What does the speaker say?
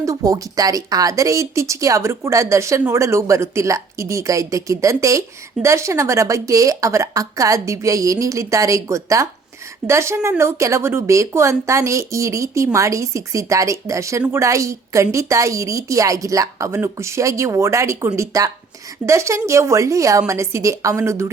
ಹೋಗಿದ್ದಾರೆ. ಆದರೆ ಇತ್ತೀಚೆಗೆ ಅವರು ಕೂಡ ದರ್ಶನ್ ನೋಡಲು ಬರುತ್ತಿಲ್ಲ. ಇದೀಗ ಇದ್ದಕ್ಕಿದ್ದಂತೆ ದರ್ಶನ್ ಅವರ ಬಗ್ಗೆ ಅವರ ಅಕ್ಕ ದಿವ್ಯಾ ಏನು ಹೇಳಿದ್ದಾರೆ ಗೊತ್ತಾ? ದರ್ಶನನ್ನು ಕೆಲವರು ಬೇಕು ಅಂತಾನೆ ಈ ರೀತಿ ಮಾಡಿ ಸಿಕ್ಸಿದ್ದಾರೆ. ದರ್ಶನ್ ಕೂಡ ಖಂಡಿತ ಈ ರೀತಿ ಆಗಿಲ್ಲ. ಅವನು ಖುಷಿಯಾಗಿ ಓಡಾಡಿಕೊಂಡಿದ್ದ. ದರ್ಶನ್ಗೆ ಒಳ್ಳೆಯ ಮನಸ್ಸಿದೆ. ಅವನು.